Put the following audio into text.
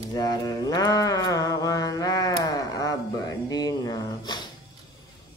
Anzalna ala abdina.